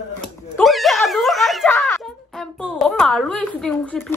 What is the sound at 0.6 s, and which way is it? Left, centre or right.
Speech, centre.